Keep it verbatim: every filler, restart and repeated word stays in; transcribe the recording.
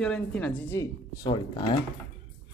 Fiorentina, G G, solita, eh.